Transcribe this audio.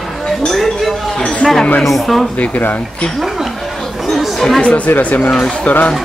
Il menù dei granchi. Perché stasera siamo in un ristorante.